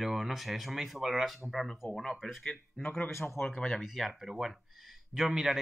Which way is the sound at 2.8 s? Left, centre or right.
Left.